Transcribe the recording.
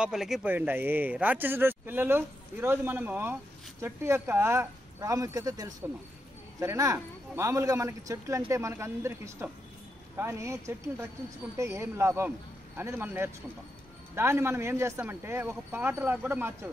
లోపలికి పోయిండాయి రాక్షసుడు. పిల్లలు, ఈరోజు మనము చెట్టు యొక్క ప్రాముఖ్యత తెలుసుకుందాం, సరేనా? మామూలుగా మనకి చెట్లు అంటే మనకు అందరికి ఇష్టం, కానీ చెట్లను రక్షించుకుంటే ఏం లాభం అనేది మనం నేర్చుకుంటాం. దాన్ని మనం ఏం చేస్తామంటే ఒక పాటలాగా కూడా మార్చవచ్చు.